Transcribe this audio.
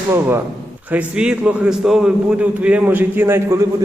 Слова. Хай світло Христове буде у твоєму житті, навіть коли буде.